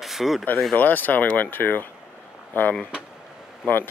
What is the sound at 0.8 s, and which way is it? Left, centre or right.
Speech, left.